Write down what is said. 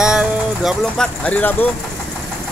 24 hari Rabu.